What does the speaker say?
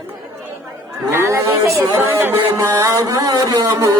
స్వరము మాధుర్యము.